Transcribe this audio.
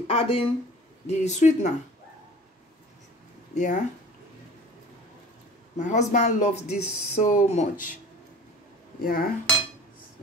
Adding the sweetener. Yeah, my husband loves this so much. Yeah.